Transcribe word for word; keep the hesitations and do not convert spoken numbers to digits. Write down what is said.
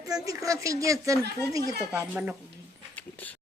દીકરો થઈ ગયો, તને પૂછી ગયો તો કે મને.